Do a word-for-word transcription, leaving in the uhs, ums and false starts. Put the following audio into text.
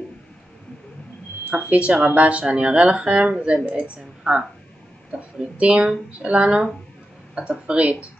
הפיצ'ר הבא שאני אראה לכם זה בעצם התפריטים שלנו. התפריט.